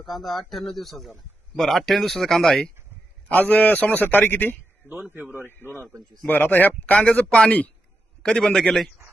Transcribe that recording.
कांदा 98 दिवसात झाला. बरं, 98 दिवसाचा कांदा आहे. आज समोर सर तारीख किती? 2 फेब्रुवारी 2025. बरं, आता ह्या कांद्याचं पाणी कधी बंद केलंय?